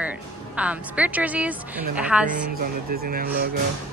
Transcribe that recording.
Spirit jerseys. And the It has macaroons on the Disneyland logo.